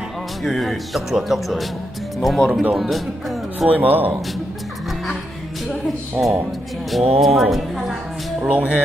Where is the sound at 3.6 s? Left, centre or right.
Right.